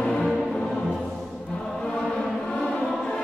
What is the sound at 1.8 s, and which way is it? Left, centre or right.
Choir, centre.